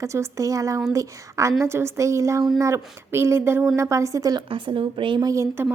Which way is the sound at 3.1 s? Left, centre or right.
Right.